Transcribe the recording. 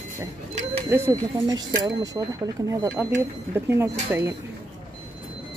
الأسود ما فماش سعره مش واضح، ولكن هذا الأبيض ب 92.